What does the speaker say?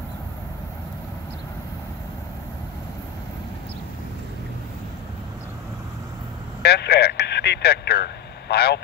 SX detector, mile.